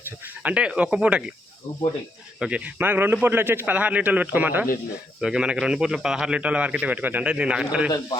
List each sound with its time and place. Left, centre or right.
0.4 s a man's voice: centre
2.4 s a man's voice: centre
2.7 s speech: right
5.2 s a man's voice: centre
7.9 s speech: left